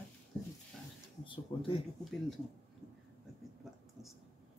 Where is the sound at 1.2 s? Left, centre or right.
Centre.